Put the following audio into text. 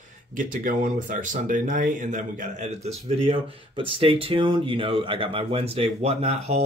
Get to going with our Sunday night, and then we got to edit this video. But stay tuned. You know, I got my Wednesday Whatnot haul.